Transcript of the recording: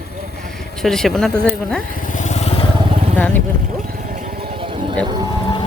সরিষা বোনা তো যাইব না, ধানই বুনবো, যাবো।